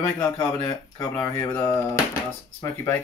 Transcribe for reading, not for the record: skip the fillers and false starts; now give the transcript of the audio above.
We're making our carbonara here with our smoky bacon.